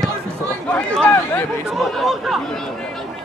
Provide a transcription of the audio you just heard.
Yeah, but it's not like.